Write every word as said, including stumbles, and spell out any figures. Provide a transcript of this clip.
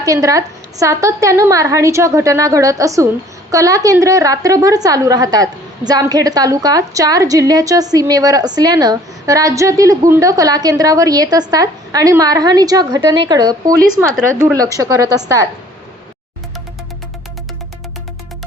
केंद्रात सातत्यानं मारहाणीच्या घटना घडत असून कला केंद्र रात्रभर चालू राहतात. जामखेड तालुका चार जिल्ह्याच्या सीमेवर असल्यानं राज्यातील गुंड कला केंद्रावर येत असतात आणि मारहाणीच्या घटनेकडे पोलीस मात्र दुर्लक्ष करत असतात.